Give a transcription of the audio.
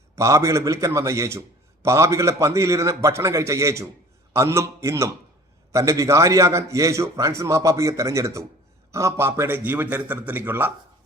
പാപികളെ വിളിക്കാൻ വന്ന യേശു, പാപികളുടെ പന്തിയിലിരുന്ന് ഭക്ഷണം കഴിച്ച യേശു, അന്നും ഇന്നും തന്റെ വികാരിയാകാൻ യേശു ഫ്രാൻസിസ് മാർപ്പാപ്പയെ തെരഞ്ഞെടുത്തു. ആ പാപ്പയുടെ ജീവചരിത്രത്തിലേക്കുള്ള